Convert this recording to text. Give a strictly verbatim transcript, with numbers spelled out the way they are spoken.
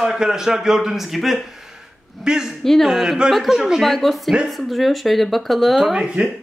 Arkadaşlar, gördüğünüz gibi biz e, yine oldu. Bakalım böyle birçok şeyi- mı Bay Gostil Ne? nasıl duruyor? Şöyle bakalım. Tabii ki.